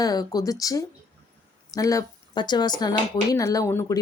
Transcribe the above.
கொதித்து நல்லா பச்சை வாசனைலாம் போய் நல்லா ஒன்று கூடி.